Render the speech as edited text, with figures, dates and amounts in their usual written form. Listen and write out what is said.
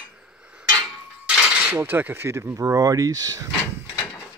So I'll take a few different varieties.